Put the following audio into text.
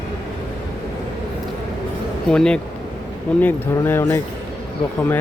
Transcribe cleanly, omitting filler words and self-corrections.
অনেক অনেক ধরনের, অনেক রকমের।